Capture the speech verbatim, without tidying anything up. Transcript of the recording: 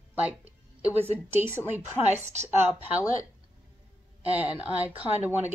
Like, it was a decently priced uh, palette, and I kind of want to